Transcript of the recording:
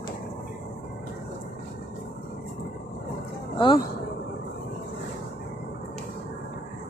Oh.